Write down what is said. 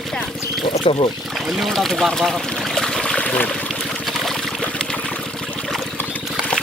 আচ্ছা হোক। ওটা তো বারবার। হোক।